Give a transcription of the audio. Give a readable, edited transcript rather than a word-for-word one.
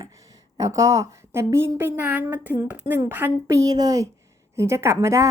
แล้วก็แต่บินไปนานมาถึง 1,000 ปีเลย ถึงจะกลับมาได้